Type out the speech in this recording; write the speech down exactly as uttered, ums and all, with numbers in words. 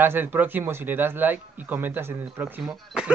El próximo si le das like y comentas en el próximo.